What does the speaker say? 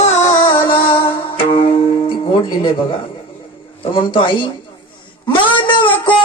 ती गोड लिहिलंय बघा. तो म्हणतो, आई, मानव.